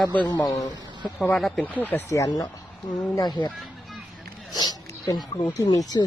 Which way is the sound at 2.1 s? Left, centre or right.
Left.